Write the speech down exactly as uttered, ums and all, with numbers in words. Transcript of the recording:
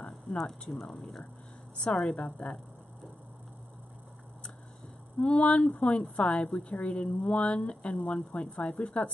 Not two millimeter. Sorry about that. one point five, we carried in one and one point five. We've got